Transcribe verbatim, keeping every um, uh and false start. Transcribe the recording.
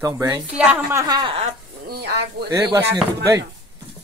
Tão bem. Enfiava mais em água. Ei, Guaxinim, tudo bem?